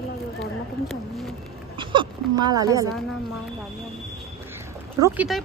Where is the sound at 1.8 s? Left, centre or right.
Centre.